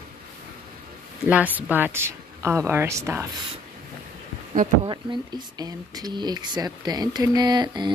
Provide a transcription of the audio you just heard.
Last batch of our stuff. Apartment is empty except the internet.